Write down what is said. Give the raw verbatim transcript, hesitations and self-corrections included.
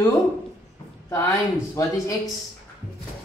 Times, what is x?